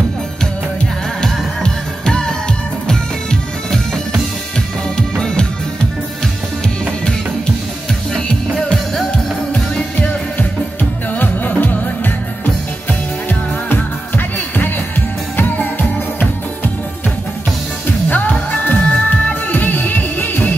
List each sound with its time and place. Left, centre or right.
1.2 s music: centre
9.9 s music: left
13.3 s music: left
18.0 s music: left